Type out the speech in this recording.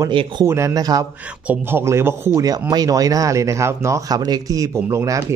X คู่นั้นนะครับ ผมบอกเลยว่าคู่นี้ไม่น้อยหน้าเลยนะครับเนาะคาร์บอน X ที่ผมลงหน้าเพ